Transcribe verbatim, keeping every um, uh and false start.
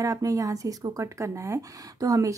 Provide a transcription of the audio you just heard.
आपने यहाँ से इसको कट करना है तो हमेशा।